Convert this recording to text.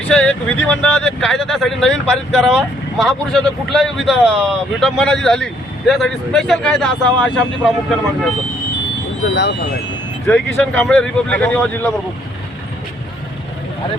विषय एक विधिमंडळात एक कायदा त्यासाठी नवीन पारित करावा. महापुरुषाचा कुठलाही विटंबना जी झाली त्यासाठी स्पेशल कायदा असावा, अशी आमची प्रामुख्याने मागणी असेल. तुमचं नाव सांगायचं. जयकिशन कांबळे, रिपब्लिकन युवा जिल्हा प्रमुख. अरे.